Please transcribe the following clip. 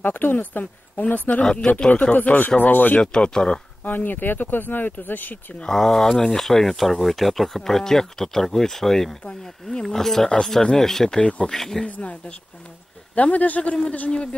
А кто у нас там? У нас на рынке... А только Володя Тоторов. А, нет, я только знаю эту Защитину. А она не своими торгует. Я только про тех, кто торгует своими. Понятно. Не, остальные все перекупщики. Не знаю даже про него. Да мы даже, говорю, мы даже не выбираем.